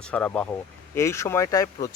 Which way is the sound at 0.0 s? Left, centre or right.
Centre.